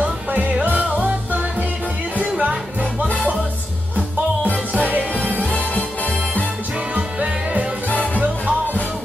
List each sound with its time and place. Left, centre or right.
0.0 s music: right
2.3 s music: right
4.7 s music: right
5.4 s music: left
7.0 s music: right
7.9 s music: left